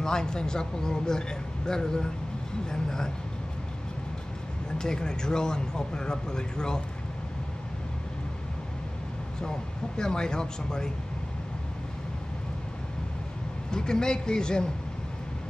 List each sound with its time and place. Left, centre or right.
0.0 s speech: centre
4.7 s speech: centre
9.4 s speech: centre
13.7 s speech: centre